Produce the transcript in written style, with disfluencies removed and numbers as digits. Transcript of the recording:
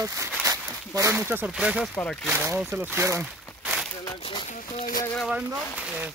Va a haber muchas sorpresas para que no se los pierdan. Se la encuentro todavía grabando.